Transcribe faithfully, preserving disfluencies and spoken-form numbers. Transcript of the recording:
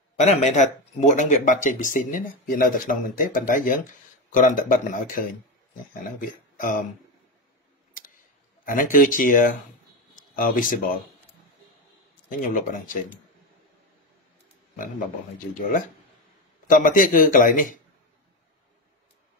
ប៉ុន្តែមិនមែនថាមួកហ្នឹងវាបាត់ចេញពី scene ទេណាវានៅតែក្នុងហ្នឹងទេប៉ុន្តែយើងគ្រាន់តែបិទមិនឲ្យឃើញអាហ្នឹងវាអឺអាហ្នឹងគឺជា visible ខ្ញុំលុបអាហ្នឹងចេញបាទបងប្អូនយល់យល់ណាតមកទៀតគឺកន្លែងនេះ។